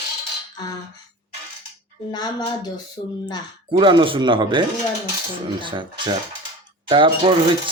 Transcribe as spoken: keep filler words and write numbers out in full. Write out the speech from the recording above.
আ, নামাজ ও সুন্নাহ। কুরআন ও সুন্নাহ হবে। কুরআন ও সুন্নাহ। আচ্ছা আচ্ছা তারপর হচ্ছে।